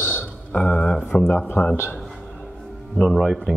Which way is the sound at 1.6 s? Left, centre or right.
Left.